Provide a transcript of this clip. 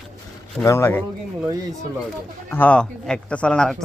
গরম লাগে। হ্যাঁ, একটা চলেন আর একটা।